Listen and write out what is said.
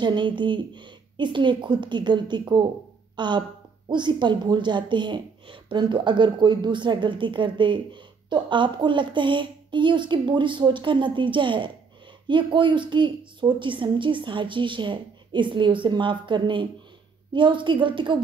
नहीं थी, इसलिए खुद की गलती को आप उसी पल भूल जाते हैं। परंतु अगर कोई दूसरा गलती कर दे तो आपको लगता है कि ये उसकी बुरी सोच का नतीजा है, ये कोई उसकी सोची समझी साजिश है, इसलिए उसे माफ़ करने या उसकी गलती को।